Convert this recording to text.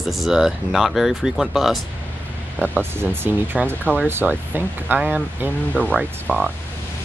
This is a not very frequent bus. That bus is in CMe Transit colors, so I think I am in the right spot.